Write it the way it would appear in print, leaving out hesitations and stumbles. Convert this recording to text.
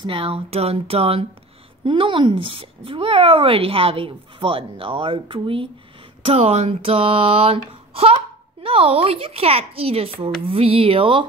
Now, dun dun. Nonsense, we're already having fun, aren't we? Dun dun. Huh? No, you can't eat us for real.